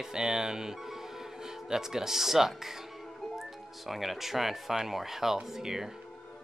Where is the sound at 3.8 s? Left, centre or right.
Centre.